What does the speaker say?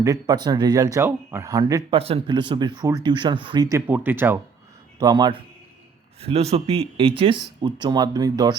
100% result চাও আর 100% ফিলোসফির ফুল tuition ফ্রিতে পড়তে চাও, তো আমার ফিলোসফি এইচএস উচ্চ মাধ্যমিক।